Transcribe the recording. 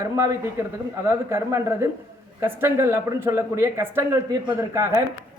கர்மாவை தீர்க்கிறதுக்கும், அதாவது கர்மன்றது கஷ்டங்கள் அப்படின்னு சொல்லக்கூடிய கஷ்டங்கள் தீர்ப்பதற்காக.